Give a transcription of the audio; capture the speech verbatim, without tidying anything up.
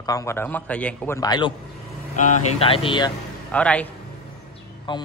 Con và đỡ mất thời gian của bên bãi luôn. À, hiện tại thì ở đây con.